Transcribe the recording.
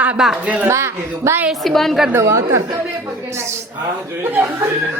બા બા બા, એસી બંધ કરી દો. હા. હા, જોઈએ.